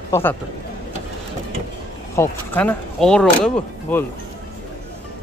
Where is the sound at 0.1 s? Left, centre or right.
Centre.